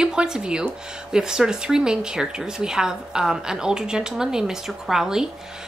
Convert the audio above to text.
Points of view, we have sort of three main characters. We have an older gentleman named Mr. Crowley.